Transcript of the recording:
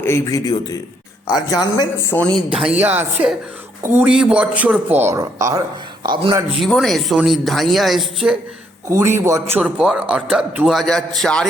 এই ভিডিওতে। আর জানবেন শনির ঢাইয়া আসে 20 বছর পর, আর আপনার জীবনে শনির ঢাইয়া এসছে 20 বছর পর, অর্থাৎ 2004।